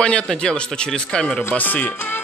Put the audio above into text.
Понятное дело, что через камеру басы.